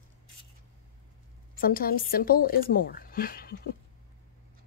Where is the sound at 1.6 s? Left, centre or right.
Left.